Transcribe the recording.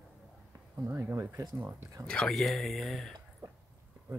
Oh no, you're gonna be pissing like you can't. Oh yeah.